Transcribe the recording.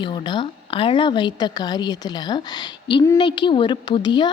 அழ வைத்த காரியத்தில் இன்னைக்கு ஒரு புதிய.